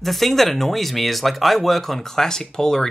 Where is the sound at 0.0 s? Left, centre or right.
Centre.